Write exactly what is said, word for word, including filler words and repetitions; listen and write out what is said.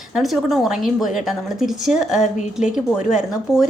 നമ്മൾ ശിവക്കുട്ടൻ ഉറങ്ങിയും പോയി കേട്ടോ. നമ്മൾ തിരിച്ച് വീട്ടിലേക്ക് പോരുമായിരുന്നു. പോരു.